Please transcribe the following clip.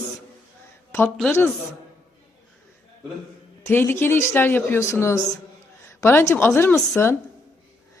Patlarız. Tehlikeli işler yapıyorsunuz. Barancığım, alır mısın?